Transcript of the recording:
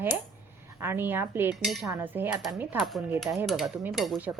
आहे आणि या प्लेटने छान असं हे आता मी थापून घेत आहे. बघा, तुम्ही बघू शकता.